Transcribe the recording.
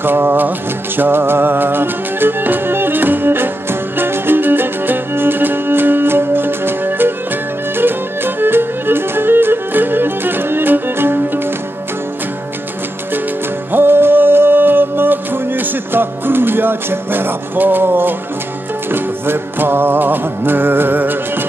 Κάτσια. Άμα κουνήσει τα κρούλια και πέρα από δε πάνε.